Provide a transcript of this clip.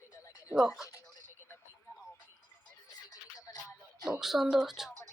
Yok. 94.